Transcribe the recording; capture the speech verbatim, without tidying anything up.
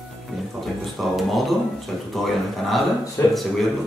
Viene fatto in questo modo, c'è il tutorial nel canale, Sì. potete seguirlo.